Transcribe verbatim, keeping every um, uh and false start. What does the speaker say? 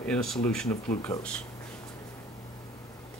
In a solution of glucose.